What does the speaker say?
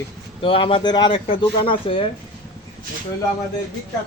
তো আমাদের আর একটা দোকান আছে, এটা হলো আমাদের বিখ্যাত।